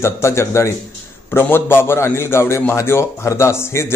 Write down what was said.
दत्ता जगदाळे, प्रमोद बाबर, अनिल गावडे, महादेव हरदास हे.